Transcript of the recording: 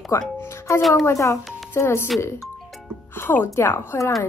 罐。它这罐味道真的是后调会让人。